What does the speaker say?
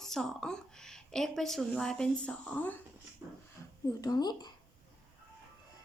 2 x เป็น 0 y เป็น 2 อยู่ตรงนี้